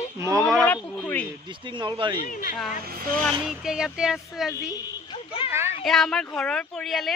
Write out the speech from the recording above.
মহমৰা পুখুৰী, ডিষ্ট্ৰিক্ট নলবাৰী। ত' আমি এতিয়া ইয়াতে আছোঁ আজি। এয়া আমাৰ ঘৰৰ পৰিয়ালে।